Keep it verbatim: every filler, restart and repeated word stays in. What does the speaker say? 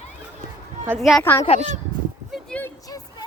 Hadi gel kanka bir şey. Videoyu kesme.